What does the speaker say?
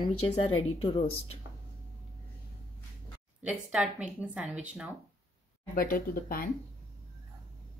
Sandwiches are ready to roast. Let's start making sandwich now. Add butter to the pan.